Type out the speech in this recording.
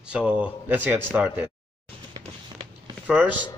So let's get started. First,